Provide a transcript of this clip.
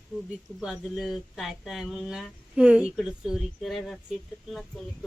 बिकू बादलं काय काय म्हणून ना. इकडं चोरी करायला येतात ना कोणी.